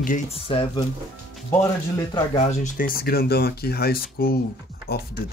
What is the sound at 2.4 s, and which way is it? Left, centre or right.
Speech, left.